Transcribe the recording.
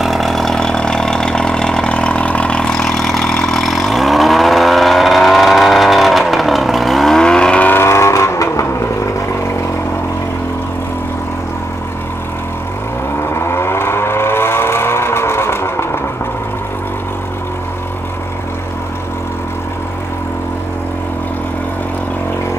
(no speech)